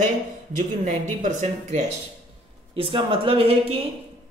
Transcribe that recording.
है जो कि 90% क्रैश। इसका मतलब है कि